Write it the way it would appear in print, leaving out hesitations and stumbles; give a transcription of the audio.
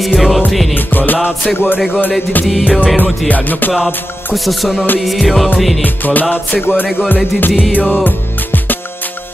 Scrivo Clinico Lab, seguo regole di Dio. Benvenuti al mio club. Questo sono io. Scrivo Clinico Lab, seguo regole di Dio.